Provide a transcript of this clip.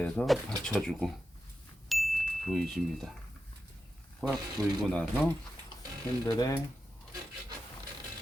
그래서 받쳐주고 조이십니다. 꽉 조이고 나서 핸들에.